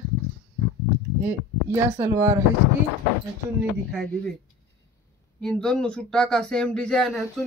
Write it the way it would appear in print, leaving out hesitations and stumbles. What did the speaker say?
ये या सलवार है इसकी, चुन्नी दिखाई दी बे। इन दोनों सूटां का सेम डिजाइन है।